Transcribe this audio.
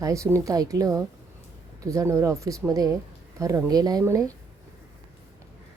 काय सुनीता, ऐकलं तुझा नवरा ऑफिसमध्ये फार रंगेल आहे म्हणे?